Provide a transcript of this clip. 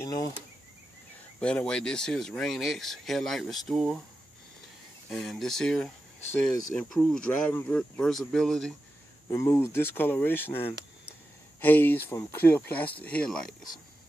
You know. But anyway, this here is RainX Headlight Restorer. And this here says improves driving visibility, removes discoloration and haze from clear plastic headlights.